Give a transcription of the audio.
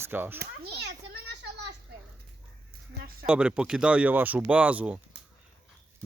Скажу. Ні, це ми на шалаш пили. Добре, покидав я вашу базу.